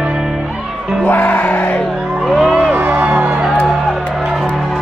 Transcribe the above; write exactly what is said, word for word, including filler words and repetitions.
Ouais.